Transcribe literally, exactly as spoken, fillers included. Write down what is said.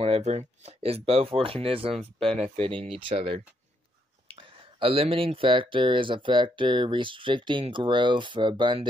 Whatever, is both organisms benefiting each other. A limiting factor is a factor restricting growth, abundance.